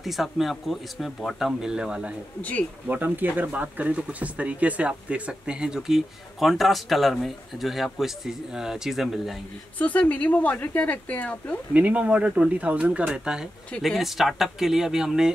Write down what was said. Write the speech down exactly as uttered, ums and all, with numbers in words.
ही साथ में आपको इसमें बॉटम मिलने वाला है। जी। बॉटम की अगर बात करें तो कुछ इस तरीके से आप देख सकते हैं, जो कि कॉन्ट्रास्ट कलर में जो है आपको इस चीज़ें मिल जाएंगी। So sir minimum order क्या रखते हैं आप लोग? Minimum order twenty thousand का रहता है, लेकिन स्टार्टअप के लिए अभी हमने।